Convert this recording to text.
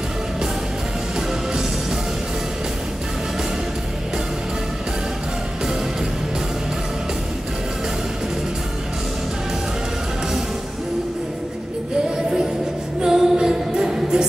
In every moment that this.